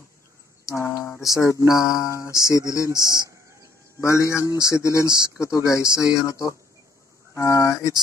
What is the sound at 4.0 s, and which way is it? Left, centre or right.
Speech, left.